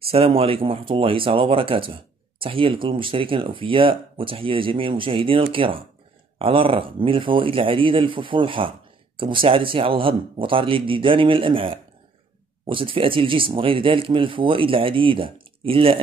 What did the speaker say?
السلام عليكم ورحمة الله تعالى وبركاته. تحية لكل المشتركين الأوفياء وتحية لجميع المشاهدين الكرام. على الرغم من الفوائد العديدة للفلفل الحار كمساعدته على الهضم وطرد الديدان من الأمعاء وتدفئة الجسم وغير ذلك من الفوائد العديدة، إلا